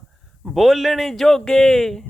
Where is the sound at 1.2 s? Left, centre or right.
Centre.